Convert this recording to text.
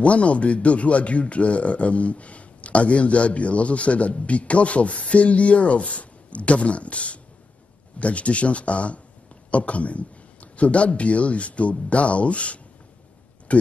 One of those who argued against that bill also said that because of failure of governance, the agitations are upcoming. So that bill is to douse, to